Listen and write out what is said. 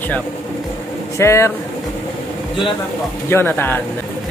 Shop. Sir Jonathan po. Jonathan.